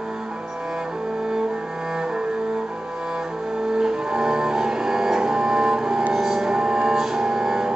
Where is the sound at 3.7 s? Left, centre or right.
Centre.